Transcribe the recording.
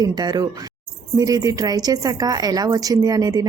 తింటారు. మీరు ఇది ట్రై చేశాక ఎలా వచ్చింది అనేది.